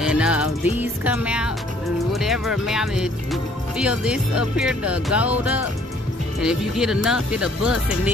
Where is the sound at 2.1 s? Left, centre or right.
Centre.